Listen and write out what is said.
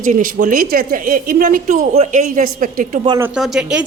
জিনিস বলি যে ইমরান একটু এই রেসপেক্ট একটু বলো তো যে এই।